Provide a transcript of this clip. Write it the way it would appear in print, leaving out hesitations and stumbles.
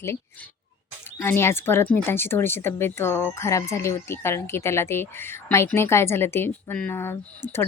आणि आज परत मितांची थोडीशी तब्येत खराब झाली होती, कारण की त्याला ते माहीत नाही काय झालं ते, पण थोडं.